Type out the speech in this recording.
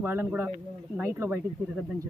వాళ్ళని కూడా నైట్లో బయటికి తిరగద్దని.